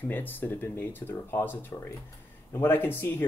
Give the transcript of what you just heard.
Commits that have been made to the repository. And what I can see here